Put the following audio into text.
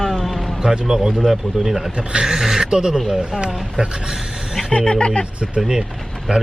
그 아줌마가 어느 날 보더니 나한테 막 떠드는 거야. 나 가만히 이러고 있었더니 나를.